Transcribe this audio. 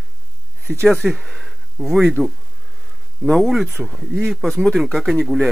Сейчас я выйду на улицу и посмотрим, как они гуляют.